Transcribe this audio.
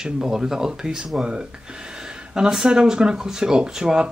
Board with that other piece of work. And I said I was going to cut it up to add